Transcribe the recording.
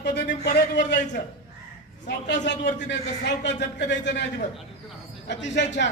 पद्धतीने परत वर जायचं, सावकाश हात वरती न्यायचं, सावकाश, झटका द्यायचा नाही अजिबात. अतिशय छान.